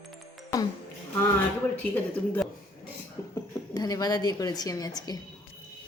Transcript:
হ্যাঁ, একেবারে ঠিক আছে, তুমি। ধনে পাতা দিয়ে করেছি আমি আজকে।